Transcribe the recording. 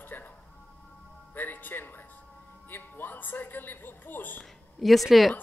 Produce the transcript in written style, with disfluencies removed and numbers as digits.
Если